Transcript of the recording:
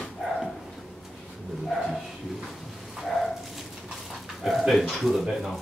The tissue. Appetite is good the back now.